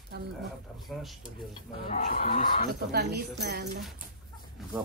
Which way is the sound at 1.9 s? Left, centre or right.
Left.